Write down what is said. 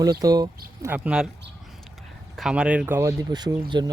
মূলত আপনার খামারের গবাদি পশুর জন্য।